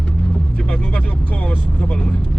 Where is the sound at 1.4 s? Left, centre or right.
Left.